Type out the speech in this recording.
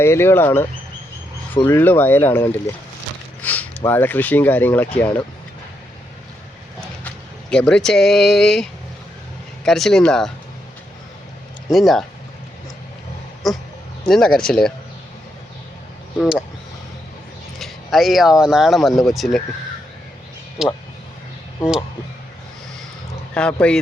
വയലുകളാണ്, full വയലാണ് കണ്ടില്ലേ. വാഴക്കൃഷിയും കാര്യങ്ങളൊക്കെയാണ്. ഗബ്രുച്ചേ കരച്ചിൽ നിന്നാ നിന്നാ നിന്നാ കരച്ചില്. അയ്യോ നാണം വന്നു കൊച്ചിന്. അപ്പോൾ.